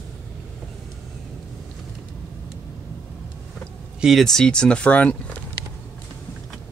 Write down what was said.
Heated seats in the front.